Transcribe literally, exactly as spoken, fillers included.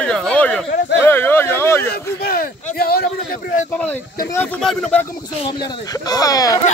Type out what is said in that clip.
Oiga, oiga, oiga, oiga. Y ahora vino que el papá de él. Terminó de fumar y vino, vea cómo que son los familiares de él.